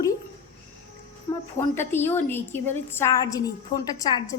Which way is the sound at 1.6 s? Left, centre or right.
Centre.